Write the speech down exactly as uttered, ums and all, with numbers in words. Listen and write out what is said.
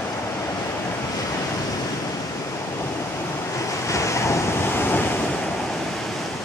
(no speech)